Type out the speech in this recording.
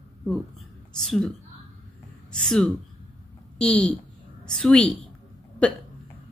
U, Su, Su, E, Sui, P.